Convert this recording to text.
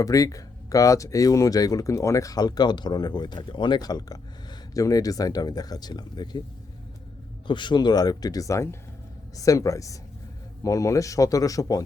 Fabric কাজ এই অনুযায়ী এগুলো কিন্তু অনেক হালকা ধরনের হয়ে থাকে, অনেক হালকা। যেমন এই ডিজাইনটা আমি দেখাচ্ছিলাম, দেখি খুব সুন্দর আরেকটি design, same price, মলমলের 1750।